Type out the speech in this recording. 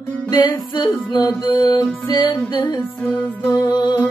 Ben sızladım, sen de sızla.